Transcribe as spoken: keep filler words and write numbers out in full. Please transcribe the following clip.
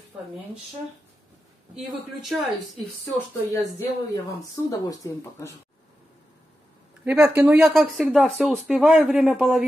Поменьше. И выключаюсь. И все, что я сделаю, я вам с удовольствием покажу. Ребятки, ну я, как всегда, все успеваю. Время половины.